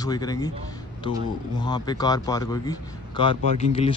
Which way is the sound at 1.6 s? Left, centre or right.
Centre.